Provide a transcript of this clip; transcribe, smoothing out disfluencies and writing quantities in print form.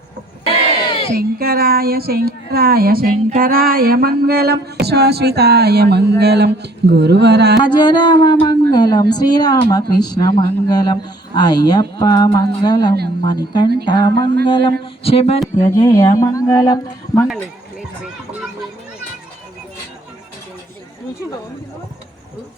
శంకరాయ శంకరాయ శంకరాయ మంగళం, శాశ్వతాయ మంగళం, గురువరాజ రామ మంగళం, శ్రీరామకృష్ణ మంగళం, అయ్యప్ప మంగళం, మణికంఠ మంగళం, శబర్య జయ మంగళం.